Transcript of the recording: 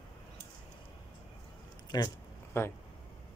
Bye.